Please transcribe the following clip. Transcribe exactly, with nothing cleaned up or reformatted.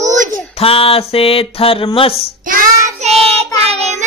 था से थर्मस। था से थर्मस।